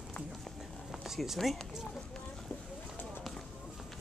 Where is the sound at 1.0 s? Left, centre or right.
Centre.